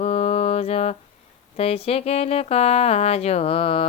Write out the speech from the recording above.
तैसे केले काज.